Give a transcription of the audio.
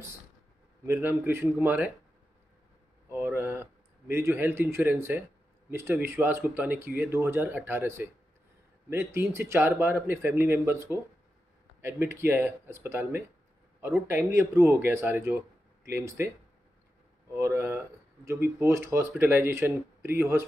मेरा नाम कृष्ण कुमार है और मेरी जो हेल्थ इंश्योरेंस है मिस्टर विश्वास गुप्ता ने की हुई है 2018 से। मैंने 3 से 4 बार अपने फैमिली मेम्बर्स को एडमिट किया है अस्पताल में और वो टाइमली अप्रूव हो गया सारे जो क्लेम्स थे। और जो भी post hospitalisation, pre.